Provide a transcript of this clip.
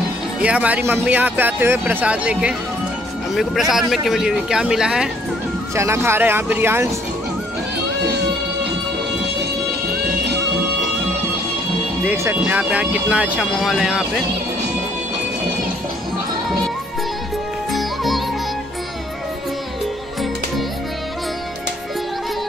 ये हमारी मम्मी यहाँ पे आते हुए प्रसाद लेके, मम्मी को प्रसाद में क्या मिला है, चना खा रहे हैं यहाँ पे रियांश। देख सकते हैं आप यहाँ कितना अच्छा माहौल है यहाँ पे।